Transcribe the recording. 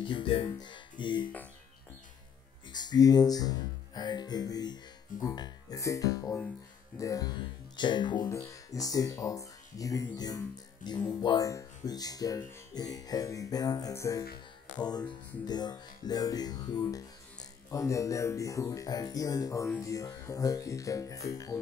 Give them a experience and a very good effect on their childhood instead of giving them the mobile, which can have a bad effect on their livelihood and even on their it can affect on.